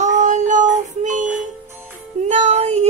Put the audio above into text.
All of me. Now.